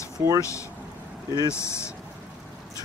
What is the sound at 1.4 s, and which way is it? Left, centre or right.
Speech, left.